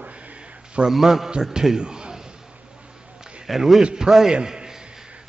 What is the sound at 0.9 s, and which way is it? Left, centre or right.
Speech, centre.